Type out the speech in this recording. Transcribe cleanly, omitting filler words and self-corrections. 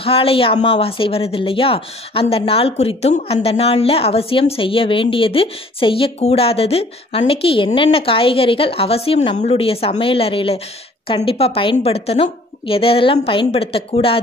மகாலய அமாவாசை வருது இல்லையா, அந்த நாள் குறித்தும் அந்த நாளில் அவசியம் செய்ய வேண்டியது செய்யக்கூடாதது, அன்னைக்கு என்னென்ன காய்கறிகள் அவசியம் நம்மளுடைய சமையலறையில் கண்டிப்பாக பயன்படுத்தணும், எதெல்லாம் பயன்படுத்தக்கூடாது.